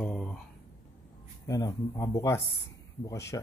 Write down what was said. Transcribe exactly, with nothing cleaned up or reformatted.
So, yan o, bukas. Bukas siya.